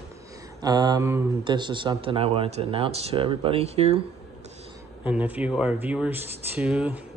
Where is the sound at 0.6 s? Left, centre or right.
Centre.